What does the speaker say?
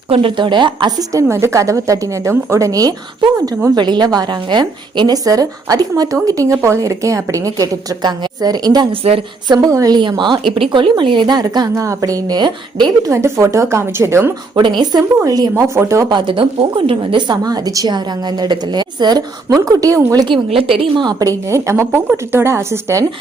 குன்றத்தோட assistant வந்து கதவை தட்டினதும் உடனே பூங்குன்றமும் வெளியில வராங்க. என்ன சார் அதிகமா தூங்கிட்டீங்க போல இருக்கேன் அப்படின்னு கேட்டுட்டு இருக்காங்க. சார் இந்தாங்க சார், செம்புவள்ளியம்மா இப்படி கொல்லிமலையில தான் இருக்காங்க அப்படின்னு டேவிட் வந்து போட்டோ காமிச்சதும் உடனே செம்புவள்ளியம்மா போட்டோவை பார்த்ததும் பூங்குன்றம் வந்து சம அதிர்ச்சி ஆறாங்க அந்த இடத்துல. சார் முன்கூட்டியே உங்களுக்கு இவங்களை தெரியுமா அப்படின்னு நம்ம பூங்குன்றத்தோட அசிஸ்டன்ட்